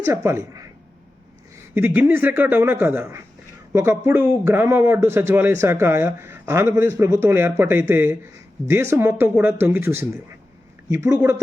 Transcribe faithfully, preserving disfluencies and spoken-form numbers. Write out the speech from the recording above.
చెప్పాలి. ఇది Guinness record అవునా కాదా? ఒకప్పుడు గ్రామ వార్డు సచివాలయ శాఖ ఆంధ్రప్రదేశ్ ప్రభుత్వంలో ఏర్పాటైతే దేశం మొత్తం కూడా తొంగి చూసింది. ఇప్పుడు కూడా.